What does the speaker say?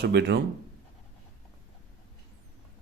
Bedroom.